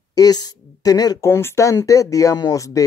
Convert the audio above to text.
Es tener constante, digamos, de